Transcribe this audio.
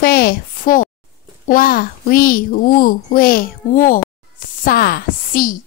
Ve, vo. Wa, wi, wu, we, wo. Sa, si.